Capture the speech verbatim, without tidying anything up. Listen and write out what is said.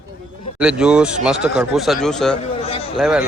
એટલે જ્यूस मस्त, खरपूसा ज्यूस है. लय भारी.